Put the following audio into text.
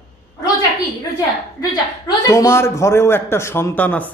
রোজা কি? রোজা রোজা রোজা। তোমার ঘরেও একটা সন্তান আছে।